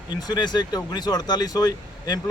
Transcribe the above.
Insurance act 1948 હોય.